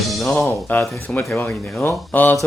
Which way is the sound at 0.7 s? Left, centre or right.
Left.